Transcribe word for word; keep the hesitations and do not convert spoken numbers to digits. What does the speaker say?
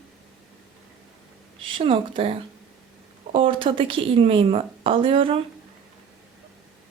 Şu noktaya. Ortadaki ilmeğimi alıyorum.